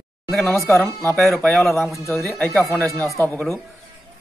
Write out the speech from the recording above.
అందరికీ నమస్కారం. నా పేరు పయ్యావుల రామకృష్ణ చౌదరి, ఐకా ఫౌండేషన్ వ్యవస్థాపకులు.